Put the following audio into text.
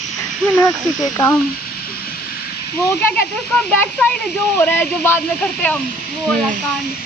मीनाक्षी के काम। वो क्या कहते हैं उसको, बैक साइड जो हो रहा है, जो बाद में करते हैं हम, वो वाला कांड।